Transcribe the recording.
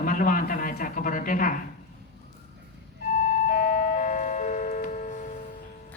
มัดระวังอันตรายจากขบวนรถด้วยค่ะ